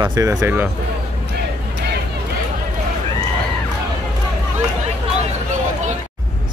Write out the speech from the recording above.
Así decirlo.